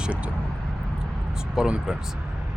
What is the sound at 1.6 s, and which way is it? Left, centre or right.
Speech, centre.